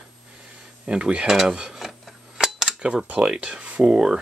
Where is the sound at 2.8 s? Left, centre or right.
Right.